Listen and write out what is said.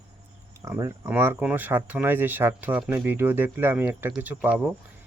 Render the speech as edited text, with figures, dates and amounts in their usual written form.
আমার কোনো স্বার্থ নাই যে স্বার্থ আপনি ভিডিও দেখলে আমি একটা কিছু পাবো।